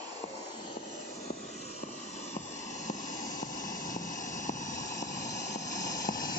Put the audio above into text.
(no speech)